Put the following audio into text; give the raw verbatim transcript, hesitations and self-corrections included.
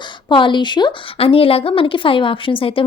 Polish అని ఇలాగా మనకి ఫైవ్ ఆప్షన్స్ అయితే.